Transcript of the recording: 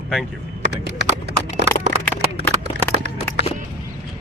Thank you. Thank you.